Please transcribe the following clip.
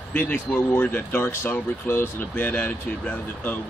Beatniks more worried that dark, somber clothes and a bad attitude rather than, oh,